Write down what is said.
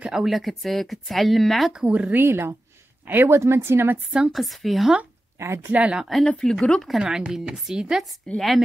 اولا كتعلم معاك، وريلها عوض ما انتينا ما تستنقص فيها. عاد لا لا، أنا في ال groupe كانوا عندي السيدات العام.